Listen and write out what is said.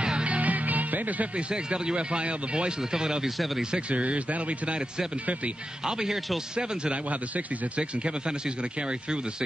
Famous 56 WFIL, the voice of the Philadelphia 76ers. That'll be tonight at 7:50. I'll be here till 7 tonight. We'll have the 60s at 6, and Kevin Fennessy is going to carry through the